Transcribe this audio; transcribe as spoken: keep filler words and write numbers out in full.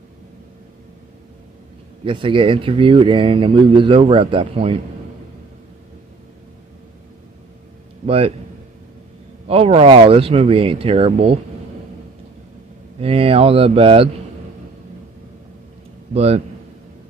I guess they get interviewed and the movie is over at that point. But overall, this movie ain't terrible. It ain't all that bad. But